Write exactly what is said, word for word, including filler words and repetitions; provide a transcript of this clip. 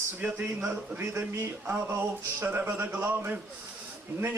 Святий наридамі Аба Шеребеда Глами. Нині.